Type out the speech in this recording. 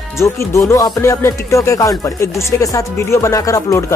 जो कि दोनों अपने अपने टिकटॉक अकाउंट पर एक दूसरे के साथ वीडियो बनाकर अपलोड।